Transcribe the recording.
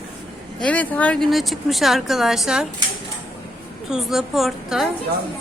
Evet, her gün açıkmış arkadaşlar. Tuzla Port'ta.